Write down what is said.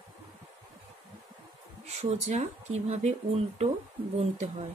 সোজা কিভাবে উল্টো বুনতে হয়।